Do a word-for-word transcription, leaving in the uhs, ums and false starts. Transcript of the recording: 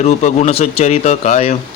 रूप गुण सच्चरित काय.